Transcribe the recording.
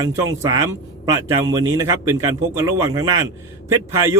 างช่อง 3 ประจำวันนี้นะครับ เป็นการพบกันระหว่างทางด้านเพชรพายุ